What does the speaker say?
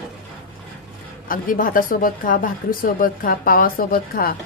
अगदी भातासोबत खा, भाकरीसोबत खा, पावासोबत खा.